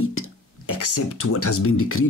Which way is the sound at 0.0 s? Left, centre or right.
Left.